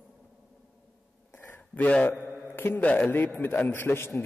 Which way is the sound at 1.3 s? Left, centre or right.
Left.